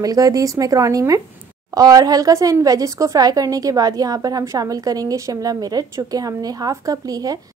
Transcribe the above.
कर दी इस मैकरोनी में। और हल्का सा इन वेजेस को फ्राई करने के बाद यहाँ पर हम शामिल करेंगे शिमला मिर्च, जो कि हमने हाफ कप ली है।